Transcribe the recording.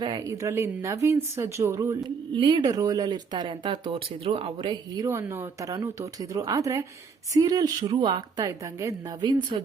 ಇದರಲ್ಲಿ ನವೀನ್ ಸಜ್ಜು ಅವರು ಲೀಡ್ ರೋಲ್ ಅಲ್ಲಿ ಇರ್ತಾರೆ ಅಂತ ತೋರಿಸಿದ್ರು. ಅವರೇ ಹೀರೋ ಅನ್ನೋ ತರಾನು ತೋರಿಸಿದ್ರು. ಆದ್ರೆ ಸೀರಿಯಲ್ ಶುರು ಆಗ್ತಾ ಇದ್ದಂಗೆ ನವೀನ್.